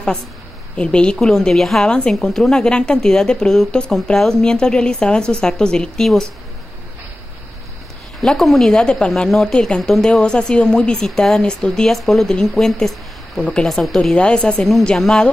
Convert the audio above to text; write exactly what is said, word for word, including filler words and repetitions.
El vehículo donde viajaban se encontró una gran cantidad de productos comprados mientras realizaban sus actos delictivos. La comunidad de Palmar Norte y el cantón de Osa ha sido muy visitada en estos días por los delincuentes, por lo que las autoridades hacen un llamado.